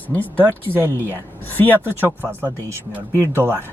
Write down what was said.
450 yen. Fiyatı çok fazla değişmiyor. 1 dolar.